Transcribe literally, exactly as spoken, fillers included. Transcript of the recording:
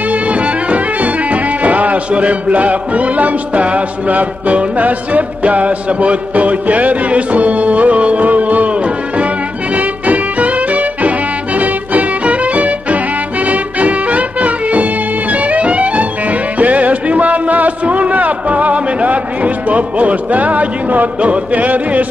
Στάσου ρε βλαχούλα μου, στάσου να έρθω να σε πιάσω από το χέρι σου. Και στη μάνα σου να πάμε να της πω πως θα γίνω το τέρι.